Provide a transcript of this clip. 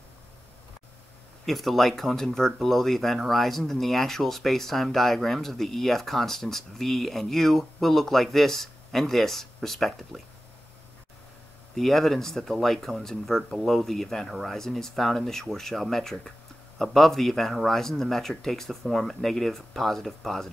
If the light cones invert below the event horizon, then the actual space-time diagrams of the EF constants V and U will look like this and this, respectively. The evidence that the light cones invert below the event horizon is found in the Schwarzschild metric. Above the event horizon, the metric takes the form negative, positive, positive.